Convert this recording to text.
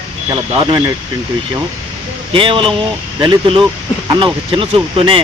చాలా దారుణమైనటువంటి విషయం. కేవలము దళితులు అన్న ఒక చిన్న చూపుతోనే.